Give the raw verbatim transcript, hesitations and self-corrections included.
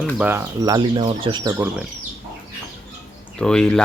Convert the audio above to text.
বা লালি নেওয়ার চেষ্টা করবেন। তো এই।